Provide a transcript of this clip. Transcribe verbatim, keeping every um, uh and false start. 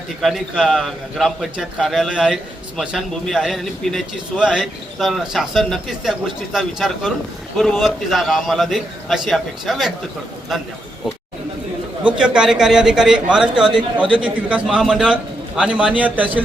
ठिकाणी का ग्रामपंचायत कार्यालय आहे, स्मशानभूमी आहे आणि पिण्याची सोय आहे. तर शासन नक्कीच त्या गोष्टीचा विचार करून पूर्ववत ती जागा आम्हाला देईल अशी अपेक्षा व्यक्त करतो. धन्यवाद. मुख्य कार्यकारी अधिकारी, महाराष्ट्र औद्योगिक औद्योगिक विकास महामंडळ आणि माननीय तहसील.